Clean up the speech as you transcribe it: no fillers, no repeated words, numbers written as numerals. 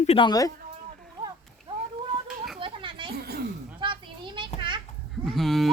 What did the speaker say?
พี่น้องเอ้ย รอดูรอดูรอดูว่าสวยขนาดไหน ชอบสีนี้ไหมคะ อื้อหื